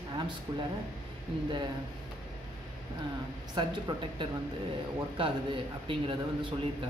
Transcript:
ஆம்ஸ்குள்ளார இந்த surge protector வந்து work ஆகுது அப்படிங்கிறத வந்து சொல்லியிருக்காரு.